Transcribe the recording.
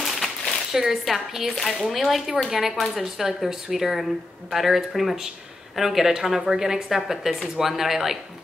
Sugar snap peas. I only like the organic ones. I just feel like they're sweeter and better. It's pretty much, I don't get a ton of organic stuff, but this is one that I like.